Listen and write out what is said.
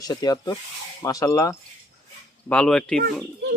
73। মাশাল্লাহ, ভালো একটি।